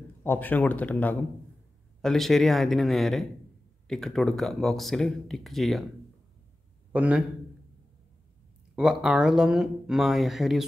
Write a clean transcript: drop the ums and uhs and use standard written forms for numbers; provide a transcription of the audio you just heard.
Option കൊടുത്തിട്ടുണ്ടാകും. അതിൽ ശരിയായതിന് നേരെ ticket കൊടുക്കുക, ബോക്സിൽ ടിക്ക് ചെയ്യുക. ഒന്ന്, വ അഅ്ലമു മാ യഹ്രിസു.